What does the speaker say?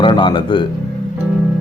முரணானது.